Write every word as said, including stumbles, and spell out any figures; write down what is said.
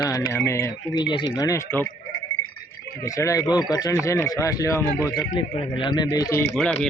અને અમે પૂગી ગયા છીએ ગણેશ ટોપ. કે ચડાઈ બહુ કઠણ છે ને શ્વાસ લેવામાં બહુ તકલીફ પડે છે, એટલે અમે બેથી ઘોડા.